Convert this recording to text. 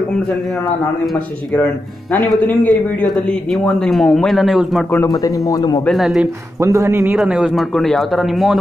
ನಾನು ನಿಮ್ಮ ಶಶಿಕಿರಣ್. ನಾನಿವತ್ತು ನಿಮಗೆ ಈ ವಿಡಿಯೋದಲ್ಲಿ ನೀವು ಒಂದು ನಿಮ್ಮ ಮೊಬೈಲನ್ನು ಯೂಸ್ ಮಾಡಿಕೊಂಡು ಮತ್ತು ನಿಮ್ಮ ಒಂದು ಮೊಬೈಲ್ನಲ್ಲಿ ಒಂದು ಹನಿ ನೀರನ್ನು ಯೂಸ್ ಮಾಡಿಕೊಂಡು ಯಾವ ಥರ ನಿಮ್ಮ ಒಂದು